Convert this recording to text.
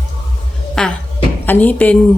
อ่ะ อันนี้เป็น